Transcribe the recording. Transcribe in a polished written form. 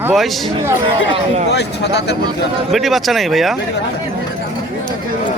বয়স? বেটি বাচ্চা নেই ভাইয়া?